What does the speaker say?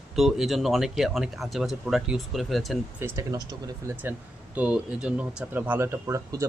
তো এই জন্য অনেকে অনেক আজে বাজে প্রোডাক্ট ইউজ করে ফেলেছেন, ফেসটাকে নষ্ট করে ফেলেছেন। তো এই জন্য হচ্ছে আপনারা ভালো একটা প্রোডাক্ট খুঁজে।